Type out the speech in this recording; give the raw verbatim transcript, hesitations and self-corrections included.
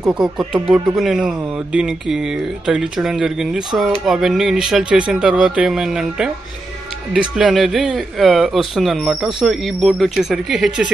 ఒక కొత్త బోర్డుకు నేను దీనికి తగిలించడం జరిగింది. సో అవన్నీ ఇన్స్టాల్ చేసిన తర్వాత ఏమైందంటే డిస్ప్లే అనేది వస్తుందన్నమాట. సో ఈ బోర్డు వచ్చేసరికి హెచ్ఎస్.